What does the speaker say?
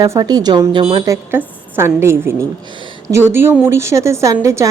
ফাটাফাটি জমজমাট একটা সানডে ইভিনিং। যদিও মুড়ির সাথে সানডে চা।